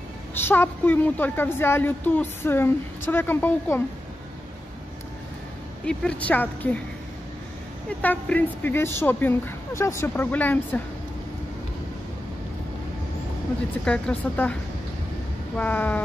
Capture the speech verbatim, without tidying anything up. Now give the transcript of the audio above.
Шапку ему только взяли, ту с Человеком-пауком. И перчатки. И так, в принципе, весь шопинг. Ну, сейчас все прогуляемся. Смотрите, какая красота. Вау.